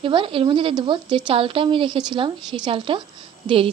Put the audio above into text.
এবার এর মধ্যে দিয়ে দেবো যে চালটা আমি রেখেছিলাম সেই চালটা দিয়ে দিচ্ছি।